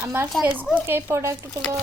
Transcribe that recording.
আমার ফেসবুকে এই প্রোডাক্টগুলো।